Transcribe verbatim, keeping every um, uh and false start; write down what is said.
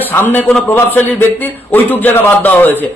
সামনে কোনো প্রভাবশালী ব্যক্তির ওইটুক জায়গা বাদ দেওয়া হয়েছে।